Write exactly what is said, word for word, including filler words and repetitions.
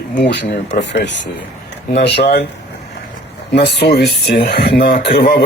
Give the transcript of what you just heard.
Мужньої професії. На жаль, на совісті, на кривавих.